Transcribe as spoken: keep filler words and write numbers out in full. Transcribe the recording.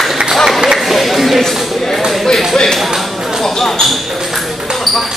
Wait, wait.